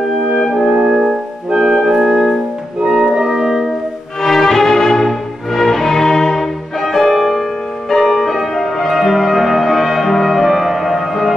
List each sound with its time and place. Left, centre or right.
0.8 s music: centre
4.2 s music: centre